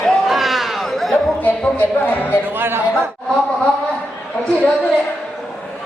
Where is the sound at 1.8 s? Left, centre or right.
Left.